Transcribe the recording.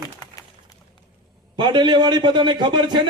પાડલિયાવાડી બધાને ખબર છે ને?